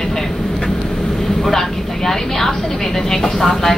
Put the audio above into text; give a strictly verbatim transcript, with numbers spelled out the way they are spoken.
है। उड़ान की तैयारी में आपसे निवेदन है कि साथ लाए।